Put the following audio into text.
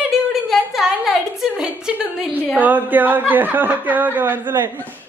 ഞാൻ ചാനൽ അടിച്ച് വെച്ചിട്ടൊന്നുമില്ല. Okay okay okay okay, മനസ്സിലായി.